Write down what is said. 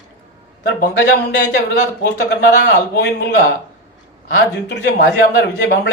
तर पंकजा मुंडे यांच्या विरोधात पोस्ट करणारा हा अल्पवयीन मुलगा हा जिंतूरचे माजी आमदार विजय भांबळे.